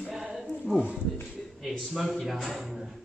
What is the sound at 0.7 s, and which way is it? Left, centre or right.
Speech, right.